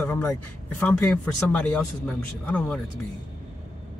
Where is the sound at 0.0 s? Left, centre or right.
Centre.